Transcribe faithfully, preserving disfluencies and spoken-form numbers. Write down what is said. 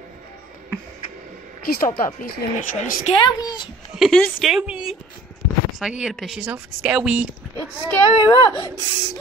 Can you stop that, please, Liam? It's really scary. Scary. It's like you're gonna piss yourself. Scary. It's scary.